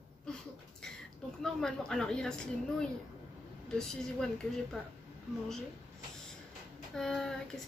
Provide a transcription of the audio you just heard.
Donc normalement, alors il reste les nouilles de Suzy One que j'ai pas mangé. Qu'est-ce